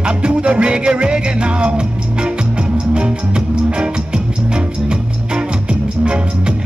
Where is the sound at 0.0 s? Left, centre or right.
Right.